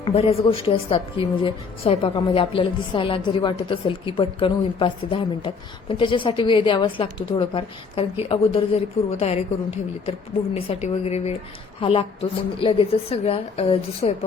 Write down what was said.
बऱ्याच गोष्टी असतात की म्हणजे स्वयंपाकामध्ये आपल्याला दिसायला जरी वाटत असेल की पटकन होईल 5 ते 10 मिनिटात, पण त्याच्यासाठी वेळ द्यावाच लागतो थोडंफार, कारण की अगोदर जरी पूर्वतयारी करून ठेवली तर फोडणीसाठी वगैरे वेळ हा लागतोच. मग लगेचच सगळा जो स्वयंपाक.